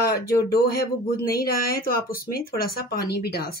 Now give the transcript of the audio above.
जो डो है वो गूंद नहीं रहा है तो आप उसमें थोड़ा सा पानी भी डाल सकते।